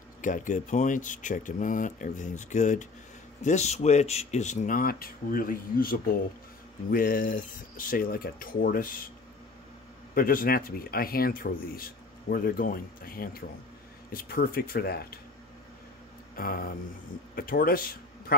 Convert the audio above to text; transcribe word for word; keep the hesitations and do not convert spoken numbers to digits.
Got good points, checked them out, everything's good. This switch is not really usable with, say, like a tortoise, but it doesn't have to be. I hand throw these where they're going. I hand throw them. It's perfect for that. Um, a tortoise,